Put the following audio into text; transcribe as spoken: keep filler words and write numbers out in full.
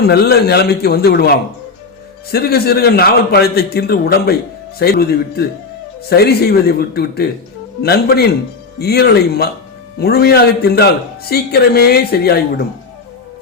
நல்ல நிலைமைக்கு வந்து விடுவான். சிறுக சிறுக நாவல் பழத்தை தின்று உடம்பை செய்வதை விட்டு சரி செய்வதை விட்டுவிட்டு நண்பனின் ஈரலை ம முழுமையாக தின்றால் சீக்கிரமே சரியாகிவிடும்.